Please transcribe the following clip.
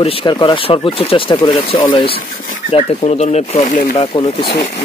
পরিষ্কার করার সর্বোচ্চ চেষ্টা করে যাচ্ছে অলওয়েজ, যাতে কোনো ধরনের প্রবলেম বা কোনো কিছু।